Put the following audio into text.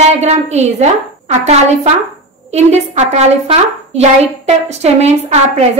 Diagram is Acalypha. In this Acalypha, 8 stamens are present.